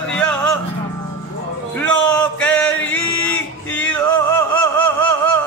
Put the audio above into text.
Lo querido.